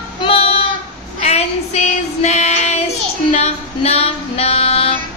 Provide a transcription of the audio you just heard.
M. N says nest. N, N, N.